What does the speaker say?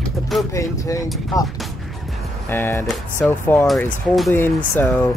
The propane tank up. And it so far is holding, so